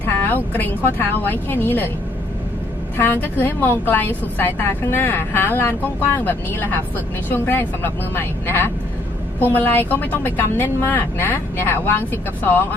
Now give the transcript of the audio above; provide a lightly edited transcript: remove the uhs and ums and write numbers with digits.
เท้าเกร็งข้อเท้าไว้แค่นี้เลย ทางก็คือให้มองไกลสุดสายตาข้างหน้า หาลานกว้างๆแบบนี้แหละค่ะ ฝึกในช่วงแรกสำหรับมือใหม่นะคะ พวงมาลัยก็ไม่ต้องไปกำแน่นมากนะเนี่ยค่ะวาง10กับ2เอา